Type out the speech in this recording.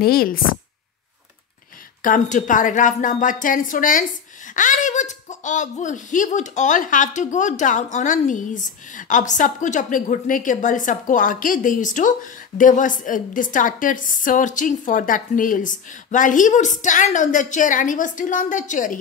Nails. Come to paragraph number 10, students. And he would all have to go down on our knees. अब सब कुछ अपने घुटने के बल सबको आके they started searching for that nails. While he would stand on the chair, and he was still on the chair.